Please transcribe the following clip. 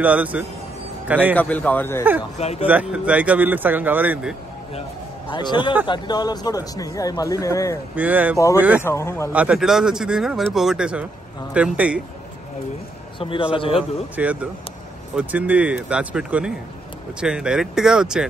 Dollars కానీ JICA bill cover చేయొచ్చు. JICA bill సగం కవర్ అయింది. యాక్చువల్గా $30 కూడా వచ్చినాయి, అవి మళ్ళీ మేమే పోగొట్టేసాము మళ్ళీ. ఆ $30 వచ్చింది కూడా మళ్ళీ పోగొట్టేసాము, టెంప్ట్ అయ్యి. అది సో మీరు అలా చేయొద్దు. చేయొద్దు, వచ్చింది దాచిపెట్టుకొని వచ్చేయండి, డైరెక్ట్ గా వచ్చేయండి.